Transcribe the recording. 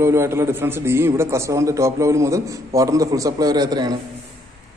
ലെവലുമായിട്ടുള്ള difference ഡിയും ഇവിടെ crush റവറിന്റെ top level മുതൽ വാട്ടറിന്റെ ഫുൾ സപ്ലൈ വരെ എത്രയാണ്?